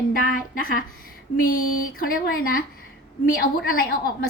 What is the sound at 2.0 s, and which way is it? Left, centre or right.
A woman's voice, left.